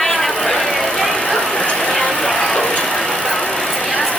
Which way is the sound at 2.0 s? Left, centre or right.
Centre.